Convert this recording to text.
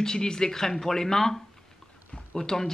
J'utilise les crèmes pour les mains. Autant